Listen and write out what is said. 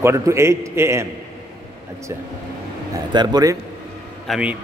7:45 AM। আচ্ছা, হ্যাঁ, তারপরে আমি।